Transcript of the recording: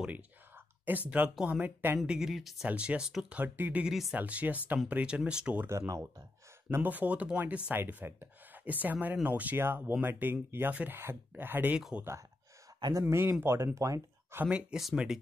इस ड्रग को हमें 10 degree Celsius to 30 degree Celsius temperature में स्टोर करना होता है। Number fourth point is side effect. इससे हमारे नौशिया, वोमिटिंग या फिर हेडेक होता है। And the main important point, हमें इस